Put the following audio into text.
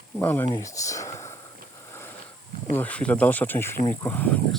No ale nic. Za chwilę dalsza część filmiku. Niech